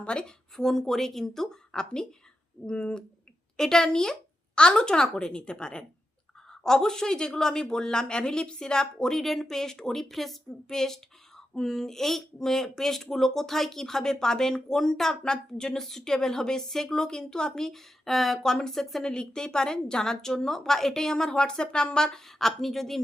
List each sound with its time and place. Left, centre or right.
0.0 s speech: left
0.5 s speech: centre
9.1 s speech: centre
17.6 s speech: centre
19.1 s speech: centre